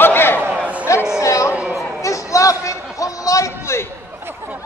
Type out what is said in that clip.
Okay, next sound is laughing politely.